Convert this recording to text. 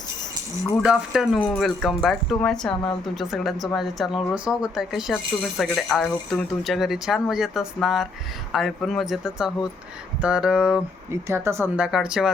Good afternoon, welcome back to my channel. तुमच्या सगळ्यांचं माझ्या चॅनलवर स्वागत आहे. कसे आहात तुम्ही सगळे? I hope तुम्ही तुमच्या घरी छान मजेत असणार. आम्ही पण मजेतच आहोत. तर इथे आता संध्याकाळचे.